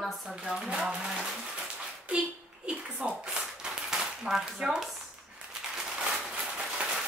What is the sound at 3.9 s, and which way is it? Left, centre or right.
Speech, centre.